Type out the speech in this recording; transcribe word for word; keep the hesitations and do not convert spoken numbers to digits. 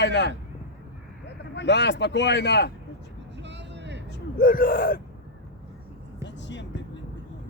Да, спокойно. Зачем ты, блин,